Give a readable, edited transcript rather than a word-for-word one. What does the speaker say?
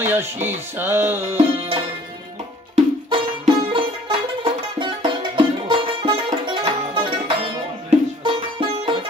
Yaşıysan.